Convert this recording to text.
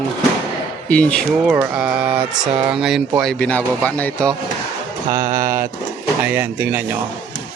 Insure at sa ngayon po ay binababa na ito. At ayan, tingnan nyo.